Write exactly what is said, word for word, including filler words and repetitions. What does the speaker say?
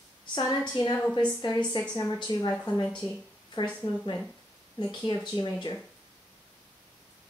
Sonatina Opus thirty-six number two by Clementi, first movement, in the key of G major.